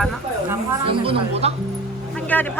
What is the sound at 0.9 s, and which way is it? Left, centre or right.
Speech, centre.